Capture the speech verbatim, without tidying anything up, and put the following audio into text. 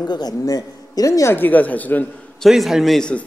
것 같네. 이런 이야기가 사실은 저희 삶에 있어서.